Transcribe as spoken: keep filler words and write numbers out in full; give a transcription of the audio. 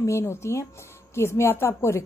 Main होती हैं कि इसमें या तो आपको।